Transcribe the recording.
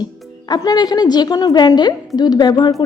আপনারা এখানে যে কোনো ব্র্যান্ডের দুধ ব্যবহার।